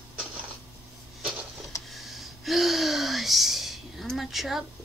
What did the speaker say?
Let's see. I'm gonna chop.